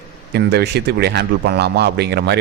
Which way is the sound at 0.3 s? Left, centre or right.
Right.